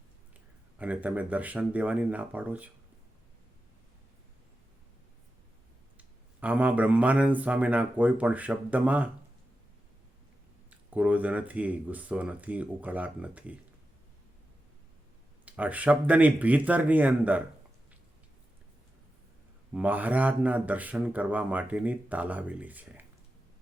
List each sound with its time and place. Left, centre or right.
0.8 s speech: centre
6.0 s speech: centre
10.7 s speech: centre
15.4 s speech: centre
19.7 s speech: centre